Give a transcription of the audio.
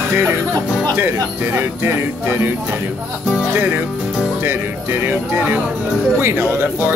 Do do do do do do do do do do do do do. We know that for